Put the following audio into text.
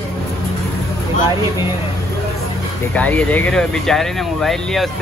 भिखारी है, देख रहे हो बेचारे ने मोबाइल लिया, उस।